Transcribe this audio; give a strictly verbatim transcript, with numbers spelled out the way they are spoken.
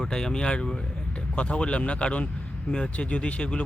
ওটাই আমি আর কথা বললাম না, কারণ হচ্ছে যদি সেগুলো।